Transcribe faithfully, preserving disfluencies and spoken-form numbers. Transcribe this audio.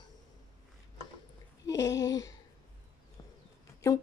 Eh, yung